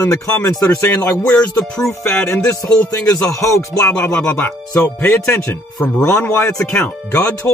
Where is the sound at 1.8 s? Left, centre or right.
Left.